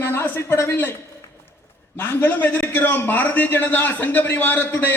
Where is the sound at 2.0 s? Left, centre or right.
Left.